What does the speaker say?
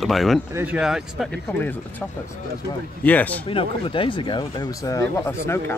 The moment. It is, yeah. I expect it probably is at the top as well. Yes. But, you know, a couple of days ago there was a lot of snow.